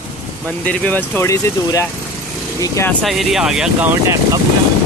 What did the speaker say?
मंदिर भी बस थोड़ी सी दूर है। ये कैसा एरिया आ गया, गांव टाइप का पूरा।